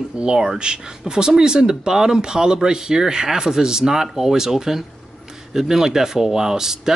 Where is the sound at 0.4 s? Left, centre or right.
Centre.